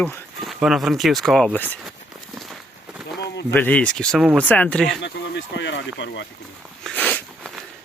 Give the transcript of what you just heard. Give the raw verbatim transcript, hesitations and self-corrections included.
Івано-Франківська область. Бельгійський, в самому центрі. Можна коло міської ради парувати куди.